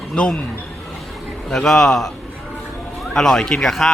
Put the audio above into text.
นุ่ม แล้วก็ อร่อยกินกับข้าว